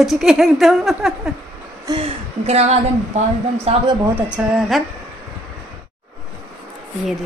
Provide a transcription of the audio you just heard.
चुके हैं एकदम। एकदम बाल एकदम साफ हो गया, बहुत अच्छा लगा घर। ये।